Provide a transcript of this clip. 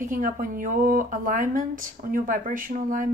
Picking up on your alignment, on your vibrational alignment.